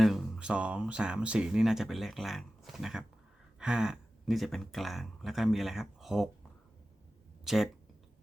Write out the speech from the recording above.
1 2 3 4 นี่น่าจะเป็นเลขล่างนะครับ 5 นี่จะเป็นกลาง แล้วก็มีอะไรครับ 6 7